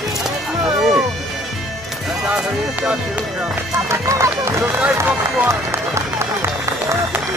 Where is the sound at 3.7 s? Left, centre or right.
Right.